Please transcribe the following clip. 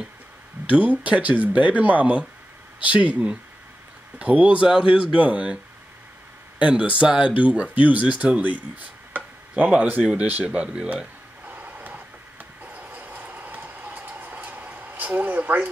Dude catches baby mama cheating, pulls out his gun, and the side dude refuses to leave. So I'm about to see what this shit about to be like. Tune in right.